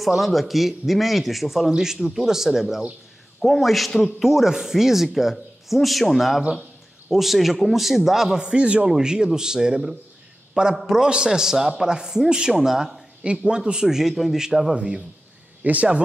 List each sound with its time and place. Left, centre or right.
0.0 s a man's voice: centre
3.3 s a man's voice: centre; by 8.8 s right
8.8 s a man's voice: centre
15.6 s speech: right